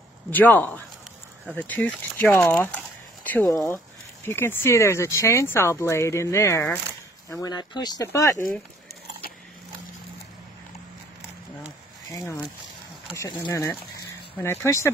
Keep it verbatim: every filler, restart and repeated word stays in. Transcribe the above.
jaw, of a toothed jaw tool. If you can see, there's a chainsaw blade in there, and when I push the button, well, hang on, I'll push it in a minute. When I push the